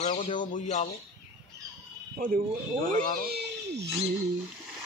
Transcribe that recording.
देखो देखो भैया आवो। ओ देखो।